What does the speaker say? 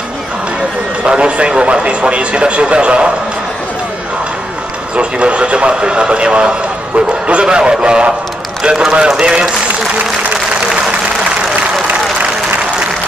Palił sprzęgło Martin Smoliński, tak się zdarza. Złośliwość rzeczy martwych, na to nie ma wpływu. Duże brawa dla dżentelmena z Niemiec.